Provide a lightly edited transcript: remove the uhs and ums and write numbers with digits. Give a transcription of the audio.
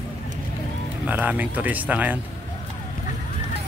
Maraming turista ngayon.